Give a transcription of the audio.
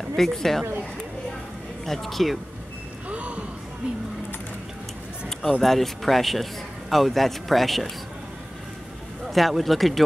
Big sale. That's cute. Oh, that is precious. Oh, that's precious. That would look adorable.